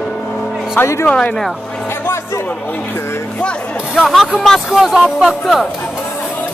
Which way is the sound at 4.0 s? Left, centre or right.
Centre.